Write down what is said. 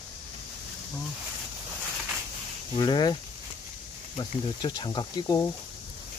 원래 말씀드렸죠? 장갑 끼고.